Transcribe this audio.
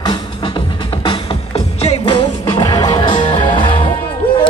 J Wolf.